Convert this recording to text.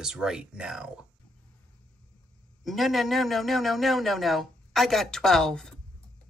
Right now. No, no, no, no, no, no, no, no, no. I got 12.